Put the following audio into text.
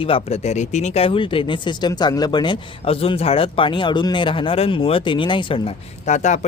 वापरत आहे. रेतीने काय होईल, ड्रेनेज सिस्टम चांगलं बनेल, अजून झाडात पाणी अडून नाही राहणार आणि मुळं त्यांनी नाही सडणार. तर आता आपण.